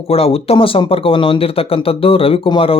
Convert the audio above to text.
ಕೂಡ ಉತ್ತಮ ಸಂಪರ್ಕವನ್ನು ಹೊಂದಿರತಕ್ಕಂಥದ್ದು. ರವಿಕುಮಾರ್.